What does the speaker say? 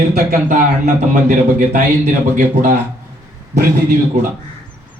ಇರ್ತಕ್ಕಂಥ ಅಣ್ಣ ತಮ್ಮಂದಿರ ಬಗ್ಗೆ, ತಾಯಂದಿರ ಬಗ್ಗೆ ಕೂಡ ಬರೆದಿದ್ದೀವಿ ಕೂಡ.